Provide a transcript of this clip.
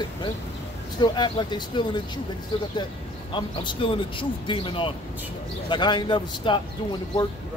Man. Still act like they still in the truth. They still got that I'm still in the truth demon on them. Like I ain't never stopped doing the work.